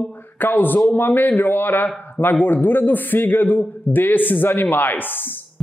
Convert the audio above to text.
causou uma melhora na gordura do fígado desses animais.